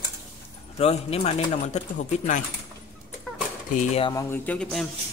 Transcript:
Rồi nếu mà anh em nào mình thích cái hộp vít này thì mọi người chốt giúp em.